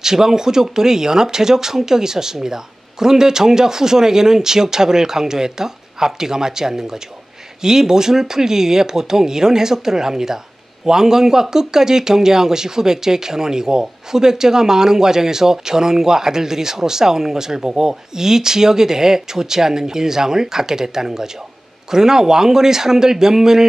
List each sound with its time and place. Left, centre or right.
0.0 s speech: centre